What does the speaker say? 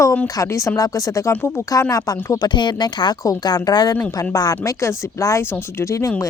มข่าวดีสำหรับเกษตรกรผู้ปลูกข้าวนาปังทั่วประเทศนะคะ โครงการไร่ละ 1,000 บาท ไม่เกิน 10 ไร่สูงสุดอยู่ที่